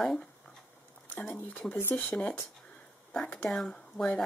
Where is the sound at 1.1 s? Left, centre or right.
Left.